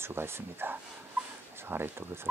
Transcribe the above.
수가 있습니다. 그래서 RAW.